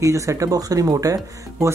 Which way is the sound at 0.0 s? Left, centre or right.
Right.